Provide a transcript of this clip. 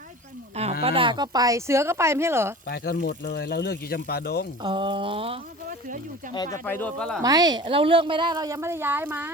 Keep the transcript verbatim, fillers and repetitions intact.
อ้าวป้าดาก็ไปเสือก็ไปไม่ใช่เหรอ ไปกันหมดเลย เราเลือกอยู่จำปาดง อ๋อ เพราะว่าเสืออยู่จำ แอร์จะไปด้วยปะล่ะ ไม่เราเลือกไม่ได้เรายังไม่ได้ย้ายมา